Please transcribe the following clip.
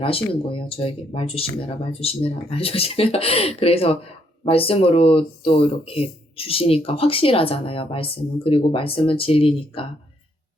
하시는 거예요. 저에게 말 조심해라, 말 조심해라, 말 조심해라. 그래서 말씀으로 또 이렇게 주시니까 확실하잖아요. 말씀은. 그리고 말씀은 진리니까.